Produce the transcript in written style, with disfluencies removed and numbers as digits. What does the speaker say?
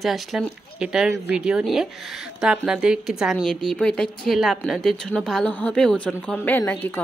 আসলাম এটার ভিডিও নিয়ে। তো আপনাদেরকে জানিয়ে দিব এটা খেলে আপনাদের জন্য ভালো হবে, ওজন কমবে নাকি।